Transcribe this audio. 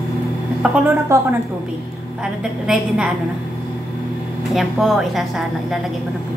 Nagpakulo na po ako ng tubig. Para ready na ano na. Ayan po, isasala, ilalagay ko na po.